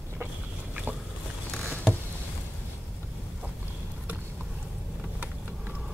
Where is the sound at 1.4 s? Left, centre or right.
Centre.